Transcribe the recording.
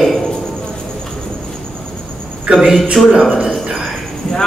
कभी चोला बदलता है।